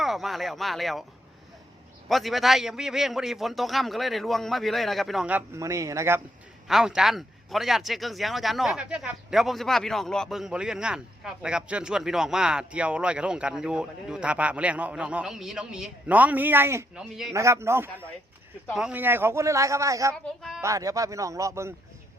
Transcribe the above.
มาแล้วมาแล้ว พอสิไปไทย MV เพลงพอดีฝนตกค่ำก็เลยได้ลวงมาพี่เลยนะครับพี่น้องครับมื้อนี้นะครับเอาจานขออนุญาตเช็คเครื่องเสียงเนาะจานเนาะ เชิญครับเชิญครับ เดี๋ยวผมสิพาพี่น้องเลาะเบิงบริเวณงาน ครับผม นะครับเชิญชวนพี่น้องมาเที่ยวลอยกระทงกันอยู่ท่าพระมื้อแลงเนาะพี่น้องเนาะ น้องหมีน้องหมี น้องหมีใหญ่ น้องหมีใหญ่ นะครับน้อง จานดอยถูกต้อง น้องหมีใหญ่ขอบคุณหลายๆครับไอ้ครับ ครับผมครับ ป้าเดี๋ยวพาพี่น้องเลาะเบิง